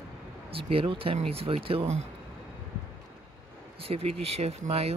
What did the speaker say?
Z Bierutem i z Wojtyłą zjawili się w maju.